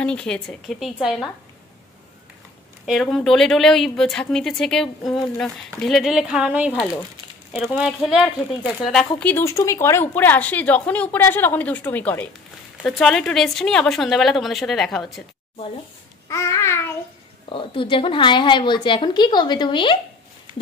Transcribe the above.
খেয়েছে, খেতেই চায় না। এরকম ডলে ডলে ওই ছাঁকনিতে ছেঁকে ঢেলে ঢেলে খাওয়ানোই ভালো। এরকম খেলে আর খেতেই চাইছে না। দেখো কি দুষ্টুমি করে, উপরে আসে, যখনই উপরে আসে তখনই দুষ্টুমি করে। তো চলো একটু রেস্ট নিই, আবার সন্ধ্যাবেলা তোমাদের সাথে দেখা হচ্ছে। বলো। ও তুই যখন হাই হাই বলছে, এখন কি করবে তুমি?